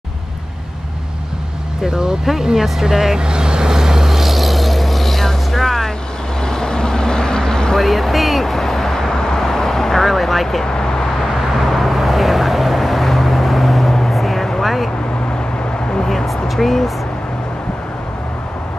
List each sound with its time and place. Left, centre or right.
1.8 s speech: centre
3.2 s vehicle: right; by 5.9 s centre
6.4 s vehicle: centre
7.7 s vehicle: centre
10.6 s vehicle: centre
11.7 s vehicle: centre
16.4 s speech: centre